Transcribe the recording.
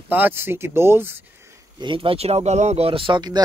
Tarde, 5:12. E a gente vai tirar o galão agora. Só que